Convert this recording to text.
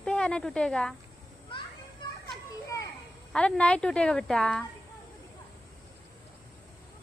पे है, नहीं टूटेगा। अरे नहीं टूटेगा बेटा।